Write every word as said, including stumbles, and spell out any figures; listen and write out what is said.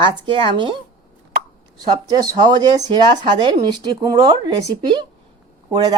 আজকে আমি সবচেয়ে সহজে সেরা স্বাদের মিষ্টি কুমড়োর রেসিপি করে।